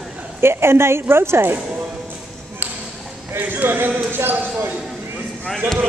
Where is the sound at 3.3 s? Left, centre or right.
Right.